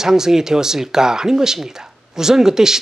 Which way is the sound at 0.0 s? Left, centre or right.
Centre.